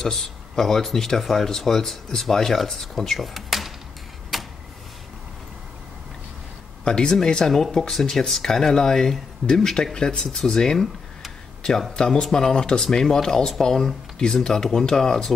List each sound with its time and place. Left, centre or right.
0.0 s speech: centre
3.2 s a sound: centre
6.8 s speech: centre
11.9 s speech: centre